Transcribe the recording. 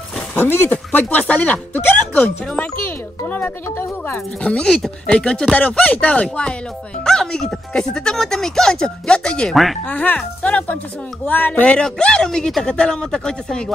Amiguito, para salida, ¿tú quieres un concho? Pero Marquilio, tú no ves que yo estoy jugando. Amiguito, el concho está oferta hoy. ¿Cuál es la oferta? Ah, amiguito, que si tú te montas en mi concho, yo te llevo. Ajá, todos los conchos son iguales. Pero claro, amiguito, que todos los montaconchos son iguales.